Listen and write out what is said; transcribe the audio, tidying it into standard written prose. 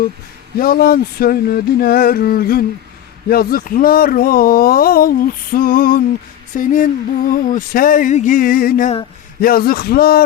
Yalan söyledin her gün, yazıklar olsun senin bu sevgine, yazıklar.